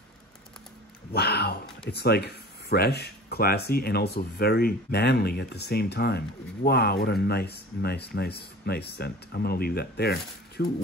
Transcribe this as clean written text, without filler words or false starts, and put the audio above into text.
Wow, it's like fresh, classy, and also very manly at the same time. Wow, what a nice, nice, nice, nice scent. I'm gonna leave that there. Two.